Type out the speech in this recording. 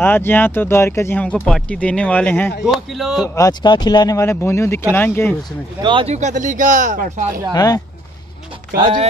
आज यहाँ तो द्वारिका जी हमको पार्टी देने वाले हैं। 2 किलो। तो आज का खिलाने वाले, बूंदी वूंदी खिलाएंगे। काजू कतली का प्रसाद है। काजू।